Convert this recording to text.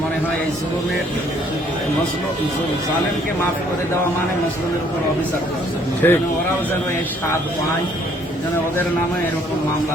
মনে হয় এই জুলুমের জালেমকে মাফ করে দেওয়া মানে মুসলিমের উপর অবিচার করা। ওরাও যেন এই স্বাদ পায়, যেন ওদের নামে এরকম মামলা।